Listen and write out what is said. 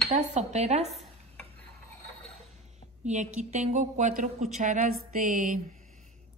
Soperas. Y aquí tengo 4 cucharas de